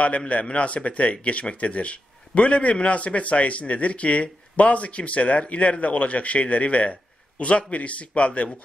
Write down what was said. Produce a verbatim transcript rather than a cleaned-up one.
Alemle münasebete geçmektedir. Böyle bir münasebet sayesindedir ki bazı kimseler ileride olacak şeyleri ve uzak bir istikbalde vuku